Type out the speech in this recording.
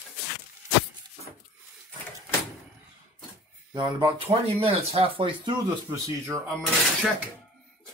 Now, in about 20 minutes, halfway through this procedure, I'm going to check it.